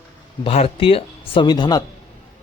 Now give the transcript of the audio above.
भारतीय संविधानात.